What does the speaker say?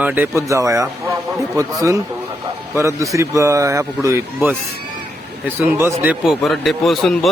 डेपोत जावाया, डेपोतसून परत दुसरी ह्या पकडू बस, हेसून बस डेपो, परत डेपोसून बस.